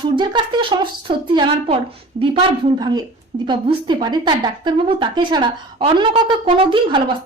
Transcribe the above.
সূর্যের কাছ থেকে সমস্ত সত্যি জানার পর দীপার ভুল ভাঙে। দীপা বুঝতে পারে তার ডাক্তারবাবু তাকে ছাড়া অন্য কাউকে কোনোদিন ভালোবাসতে।